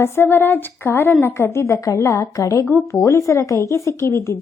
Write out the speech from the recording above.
ಬಸವರಾಜ್ ಕಾರನ್ನ ಕದ್ದಿದ್ದ ಕಳ್ಳ ಕಡೆಗೂ ಪೊಲೀಸರ ಕೈಗೆ ಸಿಕ್ಕಿಬಿದ್ದಿದ್ದ.